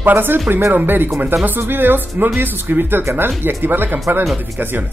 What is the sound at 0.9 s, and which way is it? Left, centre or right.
Speech, right.